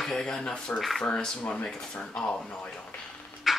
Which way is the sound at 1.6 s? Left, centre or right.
Centre.